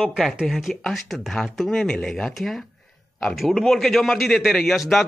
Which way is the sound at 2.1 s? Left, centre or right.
Centre.